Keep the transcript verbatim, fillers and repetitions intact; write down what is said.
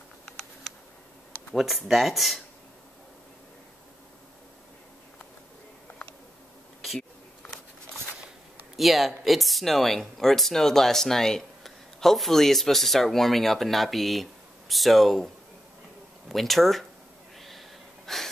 What's that? Cute. Yeah, it's snowing, or it snowed last night. Hopefully it's supposed to start warming up and not be so winter.